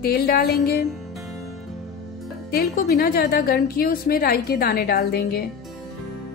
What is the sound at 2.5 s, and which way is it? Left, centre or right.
A woman's voice, left.